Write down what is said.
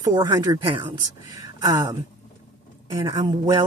400 pounds. And I'm well